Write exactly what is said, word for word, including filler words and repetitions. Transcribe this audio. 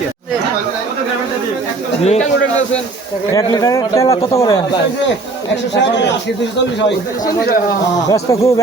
এক লিটারের তেল কত করে? ব্যস্ত খুব।